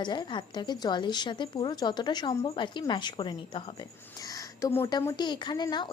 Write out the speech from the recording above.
যায় ভাতটাকে জলের সাথে পুরো যতটা সম্ভব আর কি ম্যাশ করে নিতে হবে। তো মোটামুটি এখানে না।